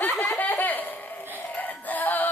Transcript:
No.